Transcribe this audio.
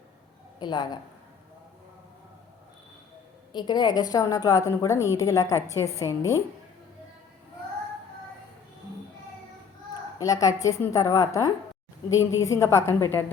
ఇలాగా ఇక్కడ ఎగస్ట్రా ఉన్న క్లాత్ని కూడా నీట్గా ఇలా కట్ చేసేయండి. ఇలా కట్ చేసిన తర్వాత దీన్ని తీసి ఇంకా పక్కన పెట్టేద్దాం.